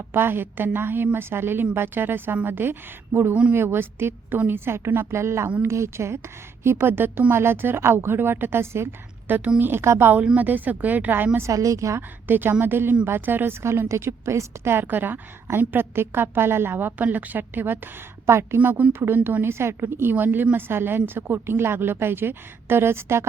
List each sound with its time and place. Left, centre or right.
0.1 s speech: right
10.3 s speech: right
11.5 s a woman's voice: right
12.3 s speech: right